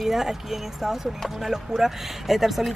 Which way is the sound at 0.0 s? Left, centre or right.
Centre.